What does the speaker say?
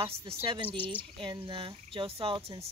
Lost the 70 in the Joe Salatin.